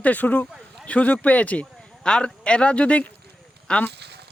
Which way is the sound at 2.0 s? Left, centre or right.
Centre.